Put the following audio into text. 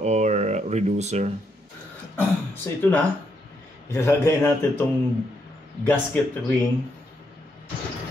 Or reducer. So ito na, ilalagay natin itong gasket ring.